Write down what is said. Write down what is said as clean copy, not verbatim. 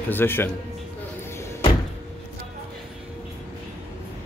Position.